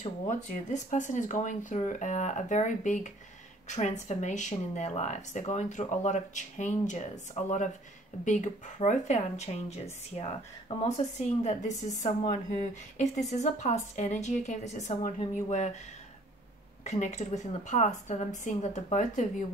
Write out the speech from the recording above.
Towards you. This person is going through a very big transformation in their lives. They're going through a lot of changes, a lot of big, profound changes here. I'm also seeing that this is someone who, if this is a past energy, okay, if this is someone whom you were connected with in the past, then I'm seeing that the both of you